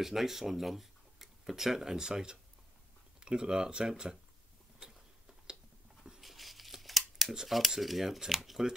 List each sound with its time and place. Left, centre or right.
0.0 s speech: centre
2.0 s speech: centre
6.2 s tearing: centre
7.3 s speech: centre